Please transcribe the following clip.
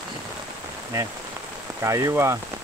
Né? Caiu a.